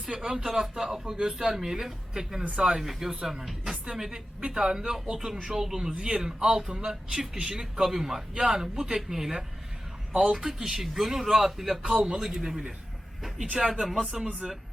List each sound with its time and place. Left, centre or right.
0.0 s a man's voice: centre
2.5 s a man's voice: right
2.8 s speech: centre
3.1 s a man's voice: centre